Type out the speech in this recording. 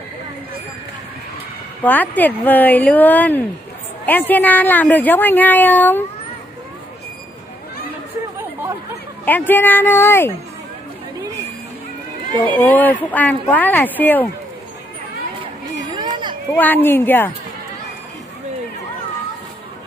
Quá tuyệt vời luôn. Em Thiên An làm được giống anh hai không? Em Thiên An ơi. Trời ơi, Phúc An quá là siêu. Phúc An nhìn kìa.